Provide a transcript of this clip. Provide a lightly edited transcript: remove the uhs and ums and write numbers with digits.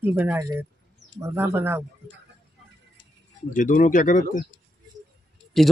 बनाए ले ना बनाओ। ये दोनों क्या करते?